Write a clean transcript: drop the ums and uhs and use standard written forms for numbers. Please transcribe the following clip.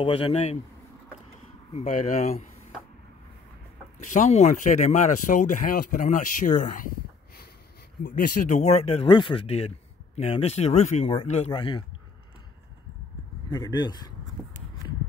Was her name. But someone said they might have sold the house, but I'm not sure. But this is the work that the roofers did. Now, this is the roofing work. Look right here. Look at this.